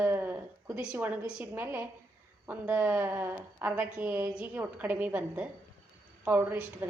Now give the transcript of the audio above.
ಕುದಿಸಿ ಒಣಗಿಸಿದ ಮೇಲೆ ಒಂದು ಅರ್ಧ ಕೆಜಿಗೆ ಒಟ್ಟು ಕಡಿಮೆ ಬಂತು ಪೌಡ್ರ್ ಇಷ್ಟು.